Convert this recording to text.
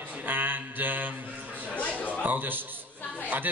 And I did.